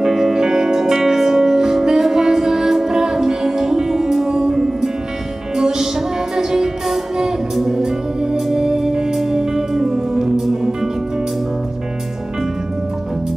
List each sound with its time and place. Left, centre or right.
0.0 s music: centre